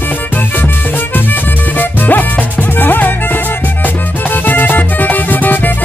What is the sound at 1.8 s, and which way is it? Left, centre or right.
Music, left.